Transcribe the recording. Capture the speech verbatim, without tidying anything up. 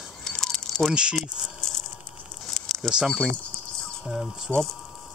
Unsheath your sampling um, swab.